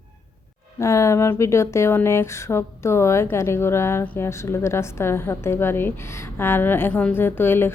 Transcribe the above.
আর আমার ভিডিওতে অনেক শব্দ হয়, গাড়ি ঘোড়া আর কি, আসলে রাস্তার হাতে বাড়ি। আর এখন যেহেতু।